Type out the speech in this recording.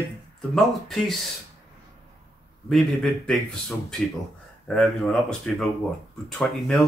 The mouthpiece may be a bit big for some people. You know, that must be about, what, 20 mil.